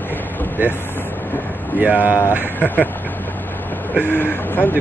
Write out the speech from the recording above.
です。いやー。